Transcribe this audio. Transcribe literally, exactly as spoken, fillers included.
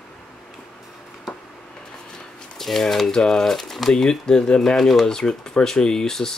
And uh, the, the, the manual is virtually useless.